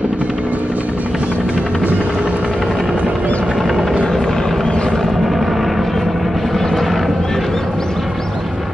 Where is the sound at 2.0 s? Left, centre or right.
Right.